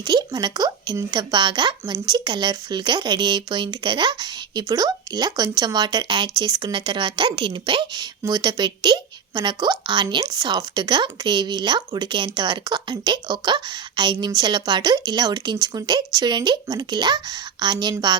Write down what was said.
ఇది మనకు ఎంత బాగా మంచి కలర్ఫుల్గా రెడీ అయిపోయింది కదా. ఇప్పుడు ఇలా కొంచెం వాటర్ యాడ్ చేసుకున్న తర్వాత దీనిపై మూత పెట్టి మనకు ఆనియన్ సాఫ్ట్గా గ్రేవీలా ఉడికేంత వరకు, అంటే ఒక 5 నిమిషాల పాటు ఇలా ఉడికించుకుంటే చూడండి మనకి ఇలా ఆనియన్ బాగా.